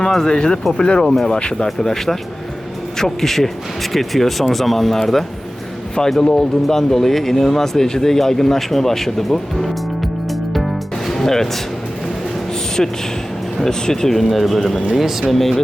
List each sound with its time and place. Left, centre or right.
0.0 s speech: centre
11.1 s music: centre
13.7 s speech: centre
14.2 s speech: centre